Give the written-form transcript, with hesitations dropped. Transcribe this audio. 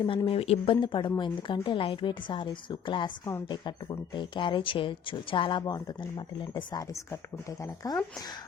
మనం ఇబ్బంది పడము, ఎందుకంటే లైట్ వెయిట్ సారీస్ క్లాస్గా ఉంటాయి, కట్టుకుంటే క్యారీ చేయొచ్చు, చాలా బాగుంటుంది అనమాట ఇలాంటి సారీస్ కట్టుకుంటే కనుక.